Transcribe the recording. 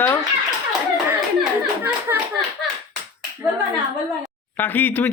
বলবা না, বলবা না। কাকি তুমি।